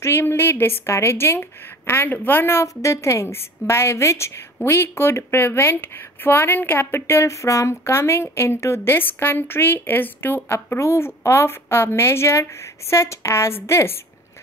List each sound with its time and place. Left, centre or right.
0.0 s a woman's voice: left
2.6 s a woman's voice: left
10.8 s a woman's voice: left